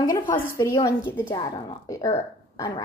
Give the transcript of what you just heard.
I'm gonna pause this video and get the dad unwrapped.